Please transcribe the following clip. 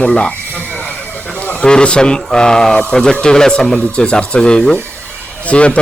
ഉള്ള ടൂറിസം പ്രൊജക്റ്റുകളെ സംബന്ധിച്ച് ചർച്ച ചെയ്തു.